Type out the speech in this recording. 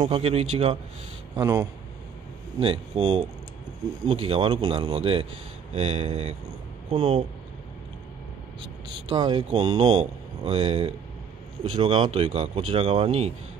かける位置がね、こう向きが悪くなるので、このスターエコンの、後ろ側というかこちら側に。